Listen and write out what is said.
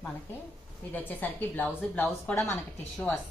మనకి ఇది వచ్చేసరికి బ్లౌజ్ కూడా మనకి టిష్యూ వస్తుంది.